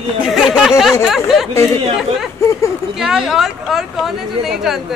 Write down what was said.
क्या और कौन है जो नहीं जानता?